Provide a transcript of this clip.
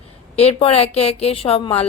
এরপর একে একে সব মালা।